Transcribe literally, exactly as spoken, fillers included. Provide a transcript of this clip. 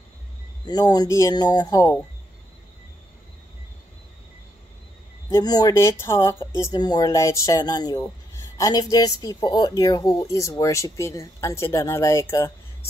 No day, no how. The more they talk is the more light shine on you. And if there's people out there who is worshiping Auntie Donna like uh,